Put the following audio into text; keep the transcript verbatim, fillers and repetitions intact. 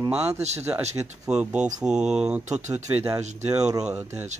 Maand is het, als ik het voor boven tot tweeduizend euro. Dus.